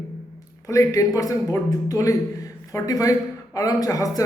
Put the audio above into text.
ফলে এই 10% ভোট যুক্ত হলেই 45 আরামসে হাসতে।